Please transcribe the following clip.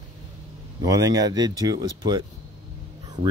The only thing I did to it was put